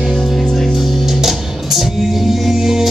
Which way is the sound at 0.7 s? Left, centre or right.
Centre.